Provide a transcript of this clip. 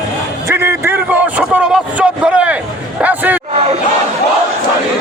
যিনি দীর্ঘ 17 বছর ধরে ফ্যাসিস্ট।